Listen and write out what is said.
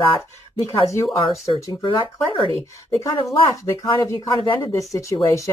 that because you are searching for that clarity. They kind of left. You kind of ended this situation.